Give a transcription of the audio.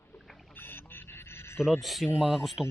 Ito, Lods, yung mga gustong